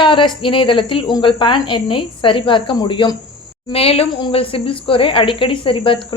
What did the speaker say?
இணையதளத்தில் உங்கள் பான் எண்ணை சரிபார்க்க முடியும். மேலும் உங்கள் சிபில் ஸ்கோரை அடிக்கடி சரிபார்த்து.